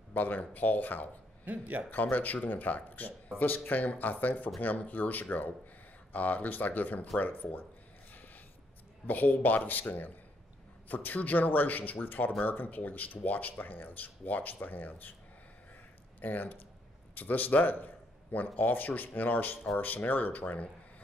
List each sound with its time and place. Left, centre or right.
0.1 s speech: left
1.4 s a man's voice: right
1.9 s speech: left
9.0 s speech: left
16.2 s speech: left